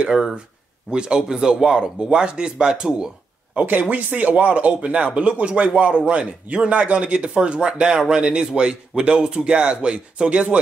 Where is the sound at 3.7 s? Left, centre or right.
Right.